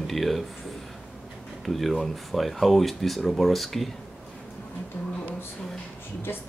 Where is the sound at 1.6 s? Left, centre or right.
Centre.